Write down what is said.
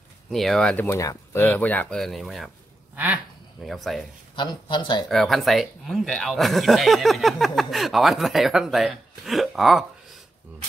นี่ว่าจะบ่หยาบ เออ บ่หยาบ เออ นี่บ่หยาบ อ่ะ นี่ครับใส่ พันใส่ เออ พันใส่ มึงก็เอามันกินได้ได้ไหมเนี่ย เอาพันใส่ พันใส่ อ๋อ